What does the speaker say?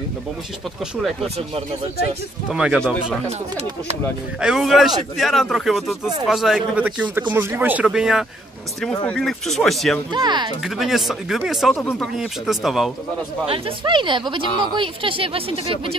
No bo musisz podkoszulek nosić. Marnować czas. To mega dobrze. Taka specjalnie koszula nie. Ej, w ogóle się jaram trochę, bo to stwarza jak gdyby taką możliwość robienia streamów mobilnych w przyszłości. Gdyby nie są, to bym pewnie nie przetestował. Ale to jest fajne, bo będziemy mogli w czasie właśnie tego, jak będziemy